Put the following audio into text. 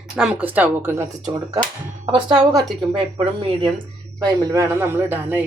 നമുക്ക് സ്റ്റൗ ഒക്കെ കത്തിച്ച് കൊടുക്കാം. അപ്പോൾ സ്റ്റൗ കത്തിക്കുമ്പോൾ എപ്പോഴും മീഡിയം ഫ്ലെയിമിൽ വേണം നമ്മൾ ഇടാനായിട്ട്.